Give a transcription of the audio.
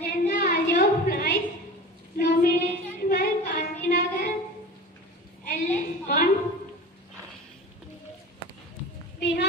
Rajendra Alio flies nominated by Kashinagar LS on behalf.